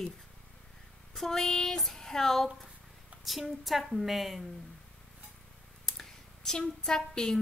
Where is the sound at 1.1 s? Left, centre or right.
Centre.